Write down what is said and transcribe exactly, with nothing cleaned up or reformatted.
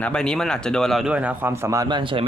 นะใบนี้มันอาจจะโดนเราด้วยนะ ความสามารถเมื่ออัญเชิญ